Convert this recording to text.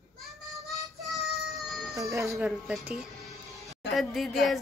बघाच गणपती. तर दीदी आज.